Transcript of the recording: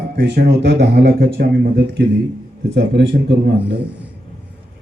Patient होता, 10 लाखाची आम्ही मदत केली, त्याचं ऑपरेशन करून आणलं.